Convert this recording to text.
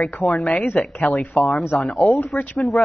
Corn maze at Kelly Farms on Old Richmond Road.